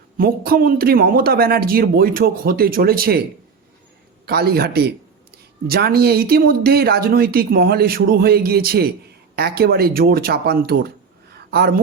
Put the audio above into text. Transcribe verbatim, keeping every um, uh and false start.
মুখ্যমন্ত্রী মমতা ব্যানার্জির বৈঠক হতে চলেছে কালীঘাটে, যা নিয়ে ইতিমধ্যেই রাজনৈতিক মহলে শুরু হয়ে গিয়েছে একেবারে জোর চাপান্তর। আর।